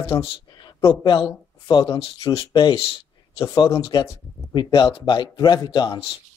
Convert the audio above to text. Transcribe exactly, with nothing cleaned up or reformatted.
Gravitons propel photons through space. So photons get repelled by gravitons.